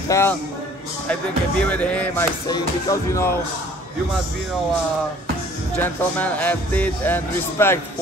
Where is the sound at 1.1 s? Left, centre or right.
Centre.